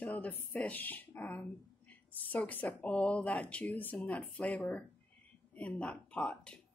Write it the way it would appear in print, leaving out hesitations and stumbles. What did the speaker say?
So the fish soaks up all that juice and that flavor in that pot.